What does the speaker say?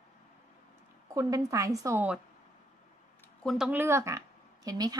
คุณเป็นสายโสด คุณต้องเลือกอะเห็นไหมคะ